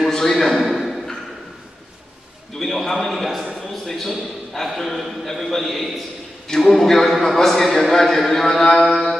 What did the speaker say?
Funso ina. Do we know how many basketfuls they took after everybody ate? Tikumbukira kuti mabasiketi angati amene.